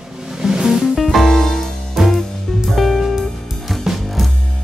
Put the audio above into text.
(no speech)